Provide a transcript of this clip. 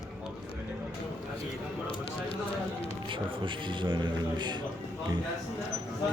Çok hoş dizayn edilmiş bir.